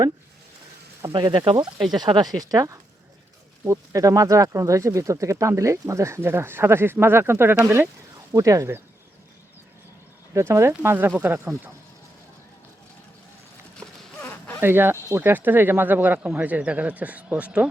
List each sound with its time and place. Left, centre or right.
1.1 s speech: right
8.3 s speech: right
10.3 s speech: right
13.7 s a sound: left
14.6 s speech: right; by 17.7 s centre